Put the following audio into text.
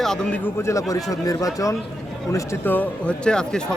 আদমদীঘি উপজেলা পরিষদ নির্বাচন অনুষ্ঠিত হচ্ছে আজকে।